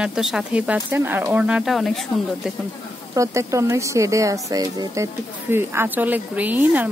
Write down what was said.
তো সাথেই পাচ্ছেন। আর ওড়নাটা অনেক সুন্দর, দেখুন প্রত্যেকটা অনেক শেডে আছে। এই যে এটা একটু আঁচলে গ্রিন আর।